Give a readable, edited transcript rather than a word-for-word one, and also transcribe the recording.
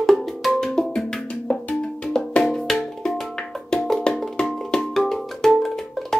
(no speech)